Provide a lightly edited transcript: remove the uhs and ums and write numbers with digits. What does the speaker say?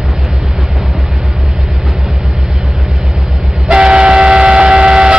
(no speech)